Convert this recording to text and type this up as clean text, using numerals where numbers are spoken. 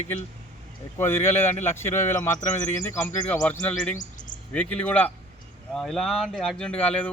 Vehicle ఎక్కువ తిరగలేదండి, 1,20,000 మాత్రమే తిరిగింది. కంప్లీట్గా original reading. Vehicle కూడా ఎలాంటి యాక్సిడెంట్ కాలేదు.